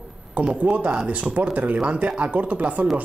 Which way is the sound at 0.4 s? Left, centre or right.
Right.